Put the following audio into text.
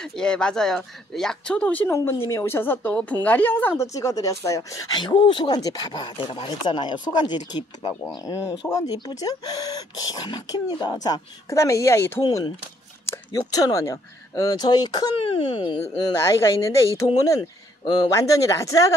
예, 맞아요. 약초 도시농부님이 오셔서 또 분갈이 영상도 찍어드렸어요. 아이고, 소간지 봐봐. 내가 말했잖아요. 소간지 이렇게 이쁘다고. 소간지 이쁘죠? 기가 막힙니다. 자, 그 다음에 이 아이 동훈 6,000원이요. 저희 큰 아이가 있는데 이 동훈은 완전히 라지아가.